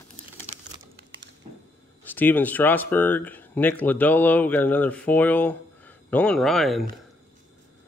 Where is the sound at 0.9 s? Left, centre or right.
Right.